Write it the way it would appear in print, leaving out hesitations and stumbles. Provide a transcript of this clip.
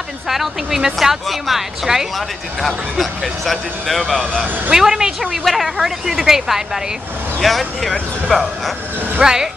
So I don't think we missed out too much, right? I'm glad it didn't happen in that case, because I didn't know about that. We would have made sure we would have heard it through the grapevine, buddy. Yeah, I didn't hear anything about that. Right?